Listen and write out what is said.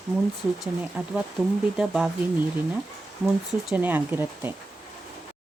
ಮುನ್ಸೂಚನೆ ಅಥವಾ ತುಂಬಿದ ಬಾವಿ ನೀರಿನ ಮುನ್ಸೂಚನೆ ಆಗಿರುತ್ತೆ.